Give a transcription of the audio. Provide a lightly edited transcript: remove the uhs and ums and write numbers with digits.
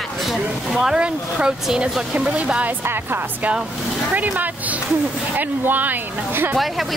Water and protein is what Kimberly buys at Costco. Pretty much. And wine. What have we